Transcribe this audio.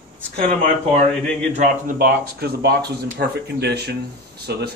It's kind of my part. It didn't get dropped in the box because the box was in perfect condition. So this